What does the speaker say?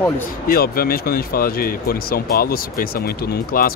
Paulista. E obviamente quando a gente fala de Corinthians São Paulo, se pensa muito num clássico.